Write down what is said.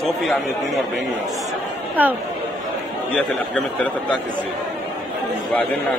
صافي عامل 42 ونص. آه. ديت الاحجام الثلاثة بتاعت الزيت. وبعدين.